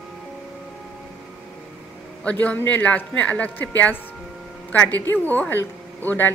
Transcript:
और जो हमने लास्ट में अलग से प्याज काटी थी वो डाल।